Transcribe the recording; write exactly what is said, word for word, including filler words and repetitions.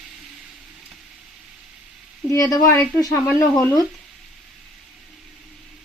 দিয়ে দেবো আর একটু সামান্য হলুদ।